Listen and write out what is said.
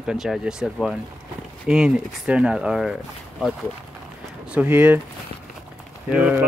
You can charge your cell phone in external or output. So here.